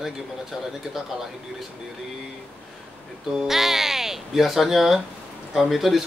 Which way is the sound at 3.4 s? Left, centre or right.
Centre.